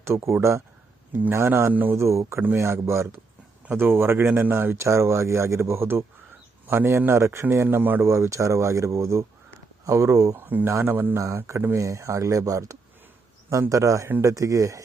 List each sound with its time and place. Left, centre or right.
0.0 s speech: right
1.7 s speech: right
2.0 s speech: right
7.8 s speech: right
8.0 s speech: right
10.3 s speech: right
11.3 s speech: right